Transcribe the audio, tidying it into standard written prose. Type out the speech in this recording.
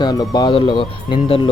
బాధల్లో, నిందల్లో.